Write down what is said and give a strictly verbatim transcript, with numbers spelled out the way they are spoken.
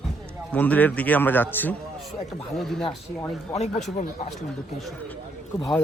মন্দিরের দিকে আমরা যাচ্ছি। একটা ভালো দিনে আসছি, অনেক অনেক বছর পর আসলাম দক্ষিণেশ্বর, খুব ভালো।